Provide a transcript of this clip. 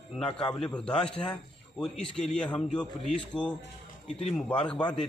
नाकाबिल बर्दाश्त है और इसके लिए हम जो पुलिस को इतनी मुबारकबाद देते।